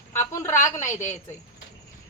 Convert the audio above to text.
आपण राग नाही द्यायचंय.